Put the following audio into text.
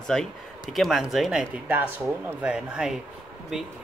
Giấy thì cái màng giấy này thì đa số nó về nó hay bị.